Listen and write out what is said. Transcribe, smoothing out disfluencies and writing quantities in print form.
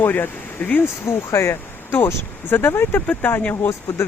Поряд, Він слухає. Тож задавайте питання Господу.